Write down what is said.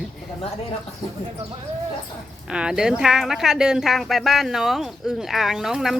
กันมาได้เนาะ เดินทางนะคะ เดินทางไปบ้านน้องอึ่งอ่างน้องน้ำ